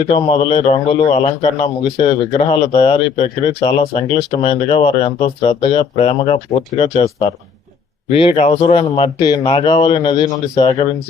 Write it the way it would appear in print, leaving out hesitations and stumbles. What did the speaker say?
మొదలై రంగులు, అలంకరణ ముగిసే విగ్రహాల తయారీ ప్రక్రియ చాలా సంక్లిష్టమైనదిగా వారు ఎంతో శ్రద్ధగా, ప్రేమగా పూర్తిగా చేస్తారు. వీరికి అవసరమైన మట్టి నాగావళి నది నుండి సేకరించి.